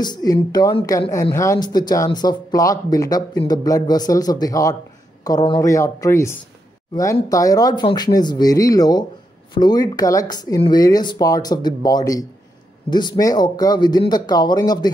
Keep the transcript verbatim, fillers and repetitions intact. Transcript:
This in turn can enhance the chance of plaque buildup in the blood vessels of the heart, coronary arteries. When thyroid function is very low, fluid collects in various parts of the body. This may occur within the covering of the